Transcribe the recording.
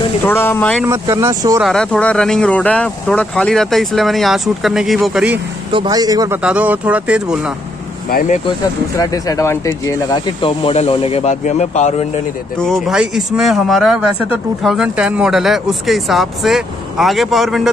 थोड़ा माइंड मत करना, शोर आ रहा है, थोड़ा रनिंग रोड है, थोड़ा खाली रहता है, इसलिए मैंने यहाँ शूट करने की वो करी। तो भाई एक बार बता दो और थोड़ा तेज बोलना। भाई मेरे को इसका दूसरा डिसएडवांटेज ये लगा कि टॉप मॉडल होने के बाद भी हमें पावर विंडो नहीं देते। तो भाई इसमें हमारा वैसे तो 2010 मॉडल है, उसके हिसाब से आगे पावर विंडो।